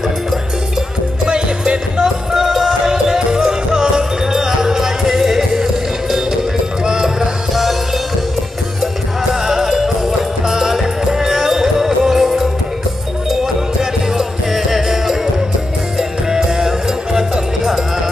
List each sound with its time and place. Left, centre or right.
1.2 s music: right
2.3 s music: centre
9.3 s music: centre